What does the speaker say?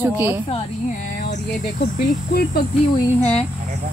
चुकी है। सारी हैं और ये देखो बिल्कुल पकी हुई हैं।